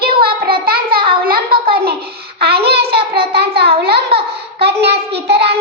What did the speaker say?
किंवा प्रथांचा अवलंब करणे आणि अशा प्रथांचा अवलंब करण्यास इतरांना.